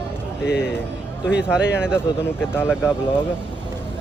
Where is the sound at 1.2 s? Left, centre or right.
Centre.